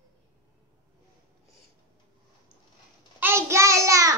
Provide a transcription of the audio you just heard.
עגלה.